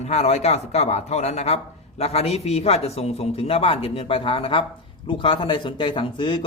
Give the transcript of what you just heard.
1,599 บาทเท่านั้นนะครับ ราคานี้ฟรีค่าจะส่งส่งถึงหน้าบ้านเก็บเงินปลายทางนะครับ ลูกค้าท่านใดสนใจสั่งซื้อก็